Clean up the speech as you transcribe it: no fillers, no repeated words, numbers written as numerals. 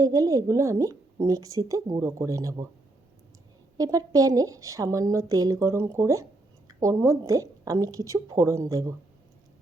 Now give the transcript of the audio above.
গেলে এগুলো আমি মিক্সিতে গুঁড়ো করে নেব। এবার প্যানে সামান্য তেল গরম করে ওর মধ্যে আমি কিছু ফোড়ন দেব।